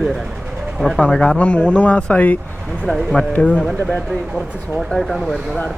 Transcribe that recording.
ഉറപ്പാണ്. കാരണം 3 മാസമായി. മനസ്സിലായി. മറ്റേത് അവന്റെ ബാറ്ററി കുറച്ച് ഷോർട്ടായിട്ടാണ് വരുന്നത്.